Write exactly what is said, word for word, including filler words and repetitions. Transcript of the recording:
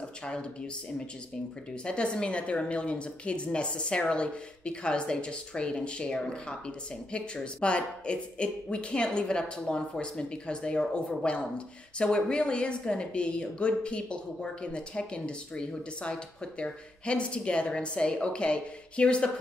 Of child abuse images being produced. That doesn't mean that there are millions of kids necessarily, because they just trade and share and copy the same pictures, but it's it we can't leave it up to law enforcement because they are overwhelmed. So it really is gonna be good people who work in the tech industry who decide to put their heads together and say, okay, here's the